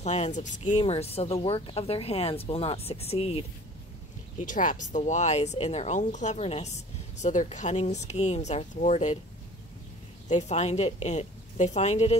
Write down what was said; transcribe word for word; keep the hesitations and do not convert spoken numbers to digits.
Plans of schemers, so the work of their hands will not succeed. He traps the wise in their own cleverness, so their cunning schemes are thwarted. They find it in, they find it